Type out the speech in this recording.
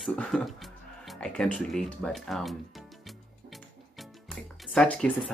So I can't relate, but such cases.